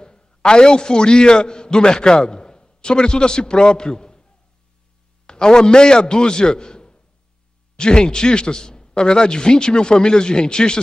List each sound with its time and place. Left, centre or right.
0.0 s a man's voice: left
5.2 s a man's voice: left